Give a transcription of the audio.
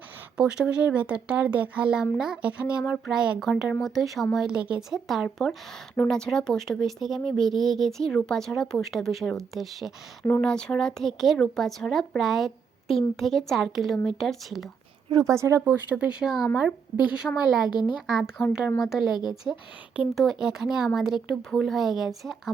Post অফিসের ভেতরটা আর দেখালাম না, এখানে আমার প্রায় 1 ঘন্টার মতোই সময় লেগেছে। তারপর নুনাছড়া পোস্ট অফিস থেকে আমি বেরিয়ে গেছি রূপাছড়া পোস্ট অফিসের উদ্দেশ্যে। নুনাছড়া থেকে রূপাছড়া প্রায় 3 থেকে 4 কিলোমিটার ছিল। রূপাছড়া পোস্ট অফিসেও আমার বেশি সময় লাগেনি, আধ ঘন্টার মতো লেগেছে। কিন্তু এখানে আমাদের একটু ভুল হয়ে গেছে।